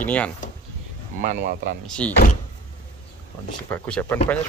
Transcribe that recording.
Inian manual transmisi. Kondisi bagus ya, ban-bannya.